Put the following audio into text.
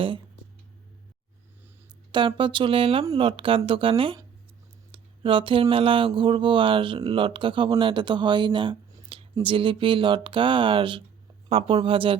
তারপর চলে এলাম লটকার দোকানে। রথের মেলা ঘুরবো আর লটকা খাবো না, এটা তো হয়ই না। জিলিপি, লটকা আর পাঁপড় ভাজা।